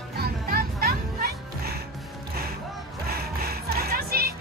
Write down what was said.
トントントン、はい。その調子。